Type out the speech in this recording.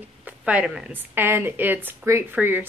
vitamins, and it's great for your